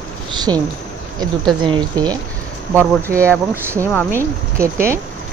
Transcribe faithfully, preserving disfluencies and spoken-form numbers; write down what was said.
শিম, এই দুটো জিনিস দিয়ে। বরবটি এবং শিম আমি কেটে।